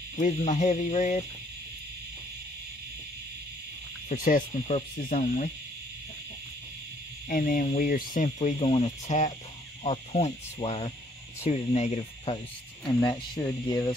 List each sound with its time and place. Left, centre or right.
0.2 s speech: left
4.1 s speech: left
7.2 s speech: left; by 13.9 s centre